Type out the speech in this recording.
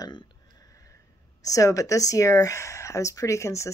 So, but this year I was pretty consistent.